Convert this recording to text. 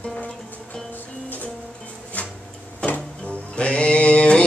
Mary.